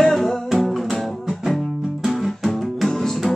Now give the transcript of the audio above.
Well, there's no